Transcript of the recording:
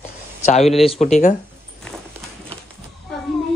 चाबी ले ले स्कूटी का।